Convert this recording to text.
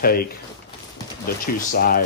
Take the two sides.